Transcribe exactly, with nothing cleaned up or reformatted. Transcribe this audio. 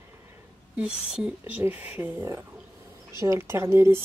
Ici, j'ai fait, euh, j'ai alterné les